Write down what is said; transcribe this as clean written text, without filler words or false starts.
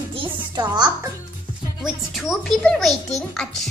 This stop with two people waiting at.